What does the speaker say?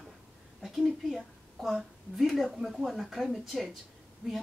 Lakini pia kwa vile kumekuwa na climate change, we are